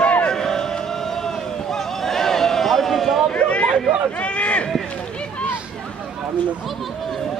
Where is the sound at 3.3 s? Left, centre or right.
Left.